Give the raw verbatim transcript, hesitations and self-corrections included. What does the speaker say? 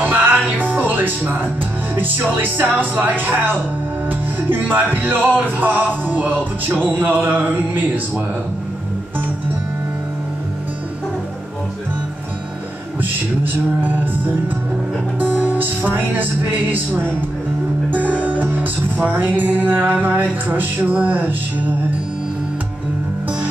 Man, you foolish man, it surely sounds like hell. You might be lord of half the world, but you'll not own me as well. Well, she was a rare thing, as fine as a bee's wing, so fine that I might crush her where she lay.